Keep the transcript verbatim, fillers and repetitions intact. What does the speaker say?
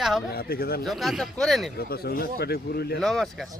হবে, যোগাযোগ করে নেবে। যত সৌনাথ পাটে পুরুলিয়া। নমস্কার।